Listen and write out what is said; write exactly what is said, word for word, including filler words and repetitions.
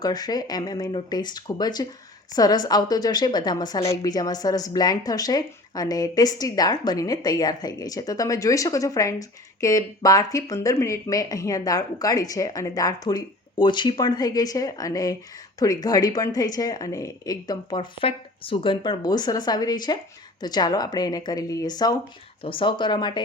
કરશે એમ એમ એનો ટેસ્ટ ખૂબ જ સરસ આવતો જશે. બધા મસાલા એકબીજામાં સરસ બ્લેન્ડ થશે અને ટેસ્ટી દાળ બનીને તૈયાર થઈ ગઈ છે. તો તમે જોઈ શકો છો ફ્રેન્ડ્સ કે બારથી પંદર મિનિટ મેં અહીંયા દાળ ઉકાળી છે અને દાળ થોડી ઓછી પણ થઈ ગઈ છે અને થોડી ગાઢી પણ થઈ છે અને એકદમ પરફેક્ટ સુગંધ પણ બહુ સરસ આવી રહી છે. તો ચાલો આપણે એને કરી લઈએ સર્વ. તો સર્વ કરવા માટે.